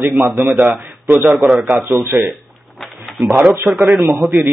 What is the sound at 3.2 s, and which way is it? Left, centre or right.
Speech, centre.